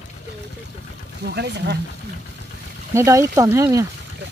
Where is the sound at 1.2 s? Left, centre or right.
Right.